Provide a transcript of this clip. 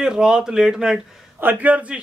رات لیٹ نائٹ اجگر۔